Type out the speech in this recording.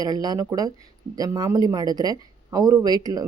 ಎಲ್ಲನೂ ಕೂಡ ಮಾಮೂಲಿ ಮಾಡಿದ್ರೆ ಅವರು ವೆಯ್ಟ್.